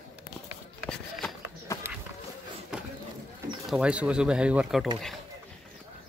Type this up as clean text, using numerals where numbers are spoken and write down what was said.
तो भाई सुबह सुबह हैवी वर्कआउट हो गया।